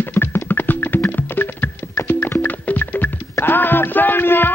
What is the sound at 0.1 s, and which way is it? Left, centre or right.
Music, left.